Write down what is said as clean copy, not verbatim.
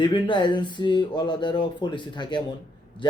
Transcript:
বিভিন্ন এজেন্সিওয়ালাদেরও পলিসি থাকে এমন যে।